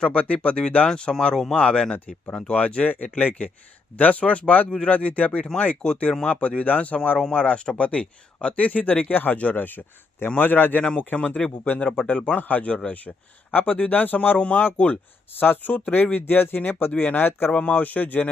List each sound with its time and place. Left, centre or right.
0.0 s a man's voice: left
15.4 s a man's voice: left
17.5 s a man's voice: left